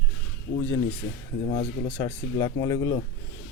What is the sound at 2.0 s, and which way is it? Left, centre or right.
A man's voice, centre.